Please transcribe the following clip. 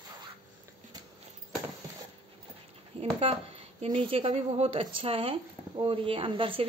इनका ये नीचे का भी बहुत अच्छा है और ये अंदर से।